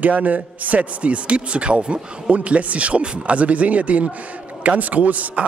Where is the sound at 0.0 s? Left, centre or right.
Right.